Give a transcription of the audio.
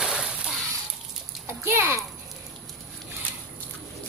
Again.